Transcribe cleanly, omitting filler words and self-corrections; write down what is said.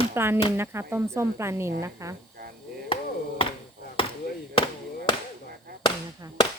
ปลานิลนะคะ ต้มส้มปลานิลนะคะ นี่นะคะ